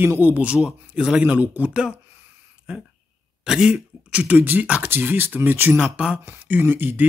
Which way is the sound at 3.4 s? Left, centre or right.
Centre.